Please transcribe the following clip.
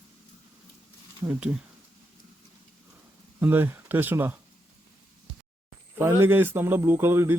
എന്തായി, ടേസ്റ്റ് ഉണ്ടോ? Finally guys, നമ്മുടെ ബ്ലൂ കളർ ഇഡ്ഡലി.